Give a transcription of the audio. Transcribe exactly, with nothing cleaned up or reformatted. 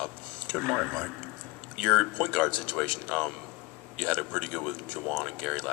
Good morning, Mike. Your point guard situation, um, you had it pretty good with Juwan and Gary last.